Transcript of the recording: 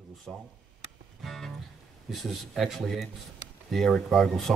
Little song. This is actually ends the Eric Vogel song.